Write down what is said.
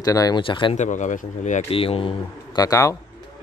No hay mucha gente porque a veces se lía aquí un cacao.